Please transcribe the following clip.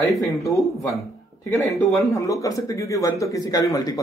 5 into 1, ठीक है ना, इंटू 1 हम लोग कर सकते हैं क्योंकि 1 तो किसी का भी मल्टीपल।